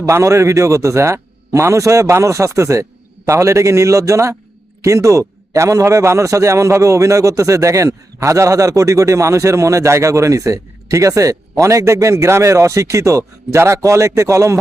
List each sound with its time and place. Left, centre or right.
0.0 s a man's voice: right